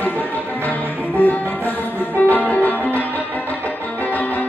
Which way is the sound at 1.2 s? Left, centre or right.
Left.